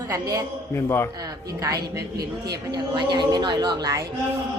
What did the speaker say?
กันเด้ แม่นบ่ เออพี่กายนี่ไปเรียนกรุงเทพฯ เขาเจ้าก็ว่าอย่าให้แม่น้อยร้องหลาย